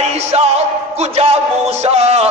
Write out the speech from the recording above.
ঈসা, কুজা মুসা।